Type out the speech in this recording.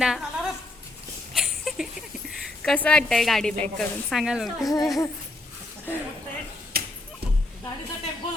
कसं वाटतंय गाडी पॅक करून, सांगा लवकर. गाडीचा टेम्पो.